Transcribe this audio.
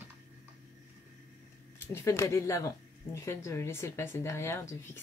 Du fait d'aller de l'avant, du fait de laisser le passé derrière, de fixer.